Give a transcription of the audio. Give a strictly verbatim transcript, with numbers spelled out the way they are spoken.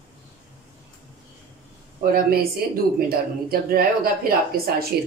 और अब मैं इसे धूप में डालूंगी। जब ड्राई होगा फिर आपके साथ शेयर।